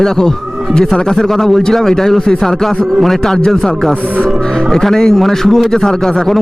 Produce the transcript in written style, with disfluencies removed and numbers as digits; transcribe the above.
দেখো যে সার্কাসের কথা বলছিলাম, এটাই হলো সেই সার্কাস, মানে টারজান সার্কাস। এখানেই মানে শুরু হয়েছে সার্কাস, এখনও।